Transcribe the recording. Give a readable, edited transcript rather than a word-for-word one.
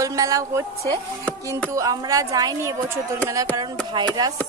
দোলমেলা হচ্ছে, কিন্তু আমরা যাইনি এবছর দোলমেলা, কারণ ভাইরাস।